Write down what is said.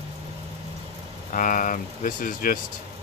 This is just